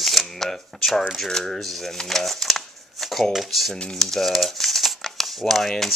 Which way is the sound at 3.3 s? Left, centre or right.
Centre.